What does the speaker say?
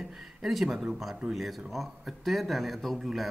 အဲ့ဒီအချိန်မှာသူတို့ဘာတွေ့လဲဆိုတော့အသည်းအသန်လေးအသုံးပြုလိုက်။